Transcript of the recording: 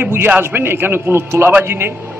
বুঝে আসবেন, এখানে কোনো তোলাবাজি নেই।